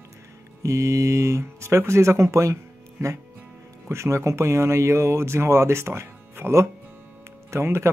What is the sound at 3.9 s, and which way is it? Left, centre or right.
Speech, right.